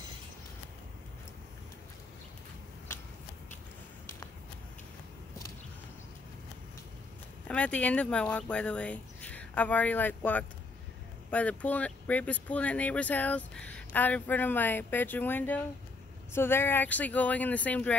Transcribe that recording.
I'm at the end of my walk, by the way. I've already like walked by the pool, rapist pool net neighbor's house, out in front of my bedroom window. So they're actually going in the same direction.